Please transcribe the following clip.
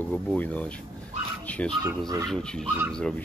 Go bujnąć, ciężko go zarzucić, żeby zrobić.